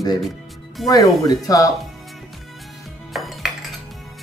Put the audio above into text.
Baby. Right over the top.